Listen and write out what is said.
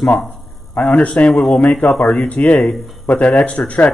Month. I understand we will make up our UTA, but that extra trek.